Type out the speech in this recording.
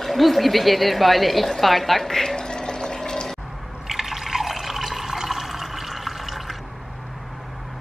Buz gibi gelir böyle ilk bardak.